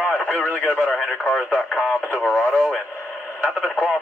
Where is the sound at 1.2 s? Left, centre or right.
Centre.